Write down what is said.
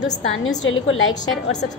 Hindustan news daily को like, share और subscribe.